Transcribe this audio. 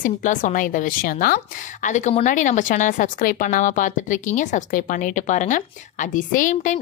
சிம்பிளாக சொன்னால் இந்த விஷயம் தான். அதுக்கு முன்னாடி நம்ம சேனலை சப்ஸ்கிரைப் பண்ணாமல் பார்த்துட்டு இருக்கீங்க, சப்ஸ்கிரைப் பண்ணிட்டு பாருங்கள். At the same time.